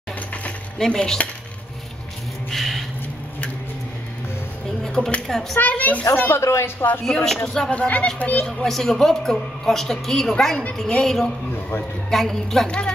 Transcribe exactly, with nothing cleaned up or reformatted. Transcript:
Nem veste. É complicado. É os padrões, claro. E eu escusava de andar nas pedras da rua. Assim, eu vou porque eu gosto daquilo, ganho dinheiro. Não, vai tu. Ganho muito, ganho.